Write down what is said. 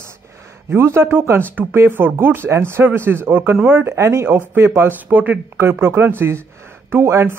Use the tokens to pay for goods and services or convert any of PayPal's supported cryptocurrencies to and